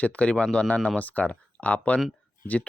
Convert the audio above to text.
शेतकरी बांधवांना नमस्कार. आपण.